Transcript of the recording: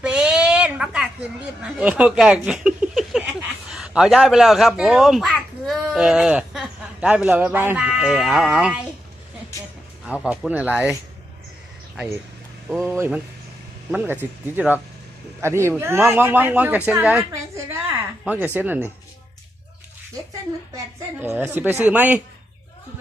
เป็นบ่กล้าขึ้นรีบมา โอ้กล้า เอาย้ายไปแล้วครับผม ว่าคือ เออได้ไปแล้วบ๊ายบาย เออเอาขอบคุณหลายๆไอ้โอ้ยมันก็สิติดอยู่หรอก อันนี้มองจากเส้นยาย เป็นสิเด้อ มองจากเส้นนั่นนี่ 7 เส้นหรือ 8 เส้น เออสิไปซื้อไหม